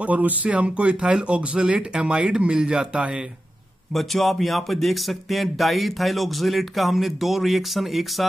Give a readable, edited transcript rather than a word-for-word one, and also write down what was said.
और उससे हमको ethyl oxalate amide मिल जाता है। बच्चों आप यहाँ पर देख सकते हैं die ethyl oxalate का हमने दो रिएक्शन एक साथ।